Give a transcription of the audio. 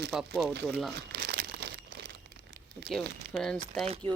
பப்பு அவுத்து விடலாம். Okay friends, thank you.